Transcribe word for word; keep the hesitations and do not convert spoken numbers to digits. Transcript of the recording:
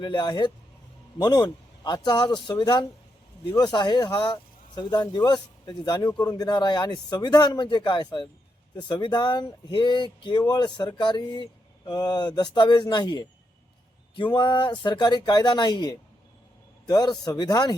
आहेत. म्हणून आजचा हा जो संविधान दिवस आहे, हा संविधान दिवस त्याची जाणीव करून देणार आहे. आणि संविधान म्हणजे काय साहेब? तर संविधान हे केवळ सरकारी अ, दस्तावेज नाही आहे किंवा सरकारी कायदा नाही आहे, तर संविधान.